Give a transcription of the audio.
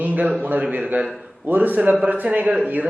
நீங்கள் உணர்வீர்கள். ஒரு சில பிரச்சனைகள்.